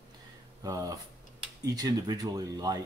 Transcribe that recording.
Each individually light.